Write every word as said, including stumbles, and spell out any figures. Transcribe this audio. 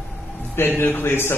Bed nucleus.